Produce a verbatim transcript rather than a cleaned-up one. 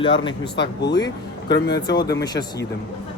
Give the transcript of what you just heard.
Популярних містах були, крім цього, де ми зараз їдемо.